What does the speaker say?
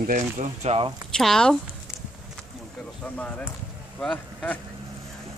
Contento, ciao. Ciao. Monterosso al mare. Qua.